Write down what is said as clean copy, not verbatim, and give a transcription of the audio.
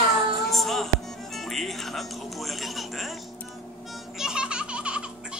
콩순아, 우리 하나 더 구워야겠는데?